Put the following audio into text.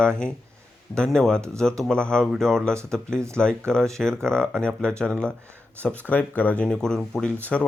आहे. धन्यवाद. जर तुम्हाला हा व्हिडिओ आवडला असेल तर प्लीज लाईक करा, शेअर करा आणि आपल्या चॅनलला सबस्क्राईब करा, जेणेकरून पुढील सर्व.